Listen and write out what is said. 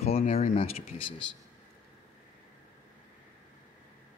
Culinary masterpieces.